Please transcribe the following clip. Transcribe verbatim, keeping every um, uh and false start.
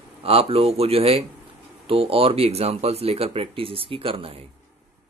आप लोगों को जो है तो और भी एग्जाम्पल्स लेकर प्रैक्टिस इसकी करना है।